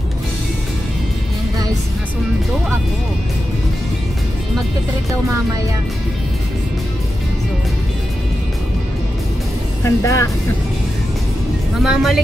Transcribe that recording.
Ayan guys, nasundo ako. Magte-treat daw mamaya. So, handa. Mamamaling.